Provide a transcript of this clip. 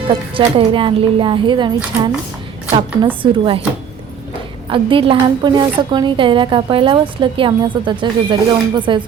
कच्च्या कैऱ्या आणलेल्या आहेत आणि छान कापणं सुरू आहे. अगदी लहानपणी असं कोणी कैऱ्या कापायला बसलं की आम्ही असं त्याच्या शेजारी जाऊन बसायचो.